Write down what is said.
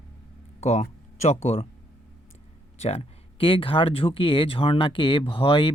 ক চকর। 4. কে ঘাড় ঝুঁকিয়ে ঝর্ণাকে ভয়